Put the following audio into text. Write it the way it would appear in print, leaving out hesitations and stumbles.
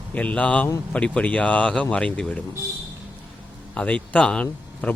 எல்லாம் படிப்படியாக மறைந்துவிடும். அதைத்தான்.